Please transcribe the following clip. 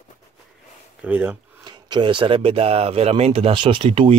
Capito? Cioè sarebbe veramente da sostituire.